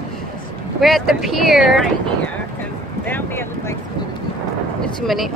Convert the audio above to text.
We're at the pier. Right here, because down there looks like too many people. It's too many.